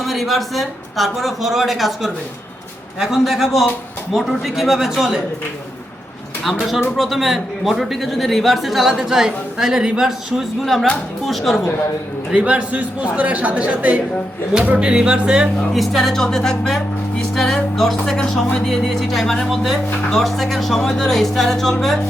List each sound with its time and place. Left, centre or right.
0.0 s a man's voice: centre
6.4 s a man's voice: centre
12.3 s a woman's voice: centre
15.7 s a man's voice: centre